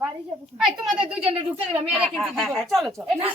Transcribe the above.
এই তোমাদের দুজনে ঢুকতে দিবা, মেয়েরা কিন্তু হ্যাঁ, চলো চলো।